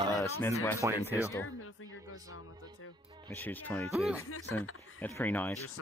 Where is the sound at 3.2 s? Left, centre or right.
Centre.